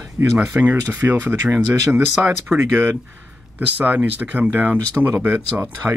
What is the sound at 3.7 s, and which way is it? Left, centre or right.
Speech, right.